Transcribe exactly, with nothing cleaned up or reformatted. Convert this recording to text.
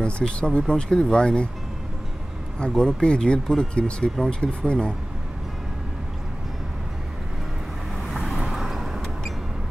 Deixa eu só ver pra onde que ele vai, né? Agora eu perdi ele por aqui, não sei pra onde que ele foi não.